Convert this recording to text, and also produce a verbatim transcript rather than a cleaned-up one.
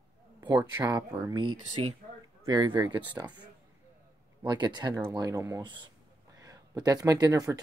Pork chop or meat. See? Very, very good stuff. Like a tenderloin almost. But that's my dinner for today.